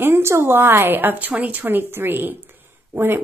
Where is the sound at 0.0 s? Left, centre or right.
Right.